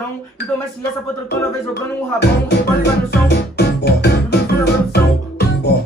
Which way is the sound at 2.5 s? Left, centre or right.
Left.